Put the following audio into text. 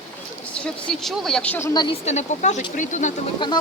Щоб всі чули, якщо журналісти не покажуть, прийду на телеканал.